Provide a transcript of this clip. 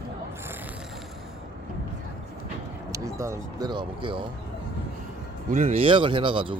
일단 내려가 볼게요. 우리는 예약을 해놔가지고.